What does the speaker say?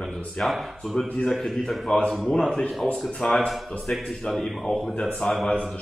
Könntest. Ja, so wird dieser Kredit dann quasi monatlich ausgezahlt. Das deckt sich dann eben auch mit der Zahlweise des